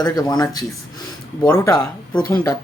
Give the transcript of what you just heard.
তাদেরকে বানাচ্ছিস। বড়টা প্রথমটা।